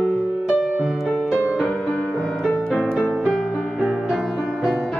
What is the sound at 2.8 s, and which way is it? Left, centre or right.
Music, centre.